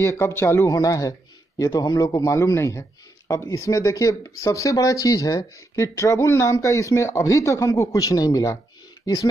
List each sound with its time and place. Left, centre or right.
0.0 s speech: left
1.7 s speech: left
2.3 s speech: left